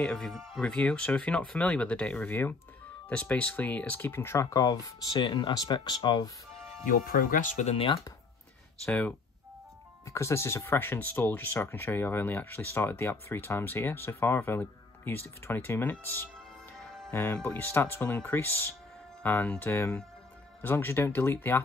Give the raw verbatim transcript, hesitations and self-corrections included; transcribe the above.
Data review. So if you're not familiar with the data review, this basically is keeping track of certain aspects of your progress within the app. So because this is a fresh install, just so I can show you, I've only actually started the app three times here so far. I've only used it for twenty-two minutes. Um, but your stats will increase, and um, as long as you don't delete the app.